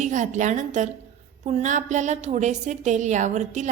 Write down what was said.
घातल्यानंतर पुन्हा आपल्याला थोडेसे तेल यावरती.